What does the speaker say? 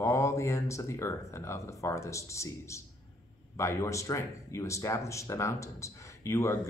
All the ends of the earth and of the farthest seas. By your strength you established the mountains. You are